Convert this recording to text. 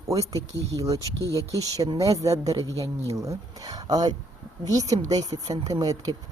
Ось такі гілочки, які ще не задерев'яніли. 8-10 см.